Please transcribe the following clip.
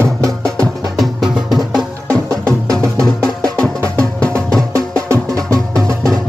(no speech)